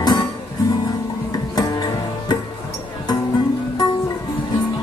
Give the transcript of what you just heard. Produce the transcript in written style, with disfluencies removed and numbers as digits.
(no speech)